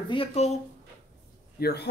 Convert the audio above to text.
Vehicle, your